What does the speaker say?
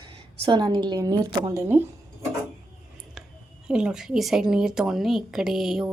So ನಾನಿಲ್ಲಿ ನೀರು ತೊಗೊಂಡೀನಿ. ಇಲ್ಲಿ ನೋಡಿರಿ, ಈ ಸೈಡ್ ನೀರು ತೊಗೊಂಡಿನಿ, ಈ ಕಡೆ ಇವು.